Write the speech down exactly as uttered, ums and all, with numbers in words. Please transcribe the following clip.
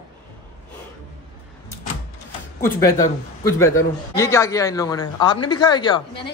कुछ बेहतर हूँ, कुछ बेहतर हूँ। ये क्या किया इन लोगों ने? आपने भी खाया क्या? मैंने।